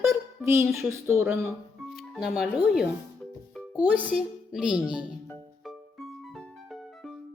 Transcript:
В іншу сторону намалюю косі лінії.